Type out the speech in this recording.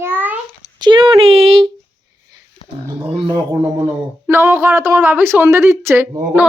চিরুনি। নম নম করো, তোমার বাবাই সন্ধে দিচ্ছে।